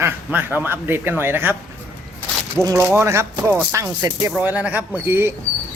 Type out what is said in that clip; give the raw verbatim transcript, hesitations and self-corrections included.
อ่ะมาเรามาอัปเดตกันหน่อยนะครับ วงล้อนะครับ ก็ตั้งเสร็จเรียบร้อยแล้วนะครับ เมื่อกี้